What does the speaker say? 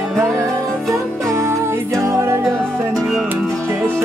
Ibyo nkora byose ni wowe mbikesha.